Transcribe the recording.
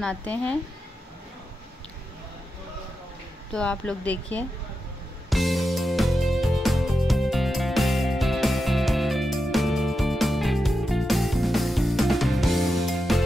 बनाते हैं, तो आप लोग देखिए।